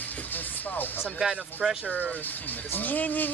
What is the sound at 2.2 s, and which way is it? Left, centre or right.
Speech, left.